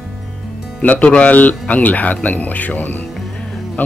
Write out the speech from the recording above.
Natural ang lahat ng emosyon. Ang